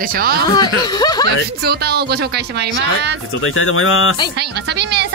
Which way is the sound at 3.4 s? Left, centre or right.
Left.